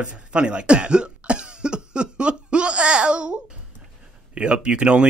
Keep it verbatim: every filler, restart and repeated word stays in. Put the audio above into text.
Funny like that. Yep, you can only